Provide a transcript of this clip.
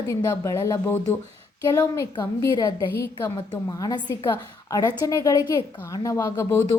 ಬಳಲಬಹುದು. ಕೆಲವೊಮ್ಮೆ ಗಂಭೀರ ದೈಹಿಕ ಮತ್ತು ಮಾನಸಿಕ ಅಡಚಣೆಗಳಿಗೆ ಕಾರಣವಾಗಬಹುದು.